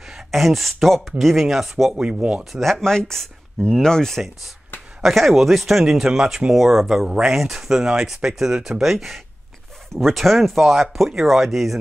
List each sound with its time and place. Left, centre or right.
0.1 s speech: centre
1.9 s speech: centre
2.5 s speech: centre
5.0 s speech: centre